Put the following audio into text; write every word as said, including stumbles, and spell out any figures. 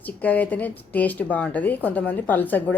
చిక్కగా అయితేనే టేస్ట్ బాగుంటుంది. కొంతమంది పలచగా కూడా.